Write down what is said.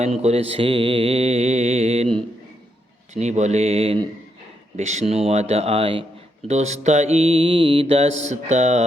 করেছেন। তিনি বলেন, বিষ্ণুয়াদ আয় দোস্তা ই দাস্তা।